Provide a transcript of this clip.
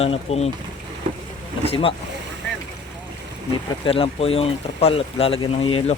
Na pong nagsima. Ni-prepare lang po yung trapal at lalagyan ng yelo.